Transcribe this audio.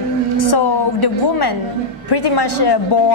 So the woman pretty much born.